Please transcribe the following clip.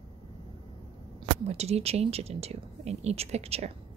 What did he change it into in each picture?